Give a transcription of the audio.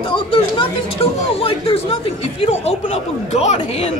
There's nothing to them. Like, there's nothing. If you don't open up with God Hand,